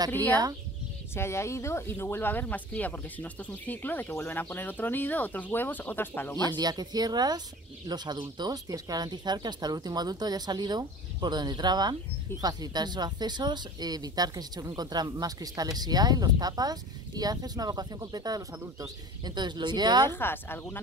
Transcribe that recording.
Cría se haya ido y no vuelva a haber más cría, porque si no esto es un ciclo de que vuelven a poner otro nido, otros huevos, otras palomas. Y el día que cierras, los adultos, tienes que garantizar que hasta el último adulto haya salido por donde entraban, facilitar esos accesos, evitar que se choquen contra más cristales si hay, los tapas y haces una evacuación completa de los adultos. Entonces, lo ideal... Si te dejas alguna